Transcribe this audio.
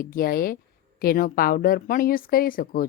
જગ્યાએ તેનો પાવડર પણ યુઝ કરી શકો.